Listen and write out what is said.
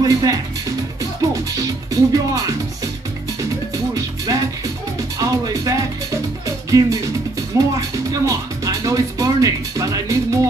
Way back. Push. Move your arms. Push back. All the way back. Give me more. Come on. I know it's burning, but I need more.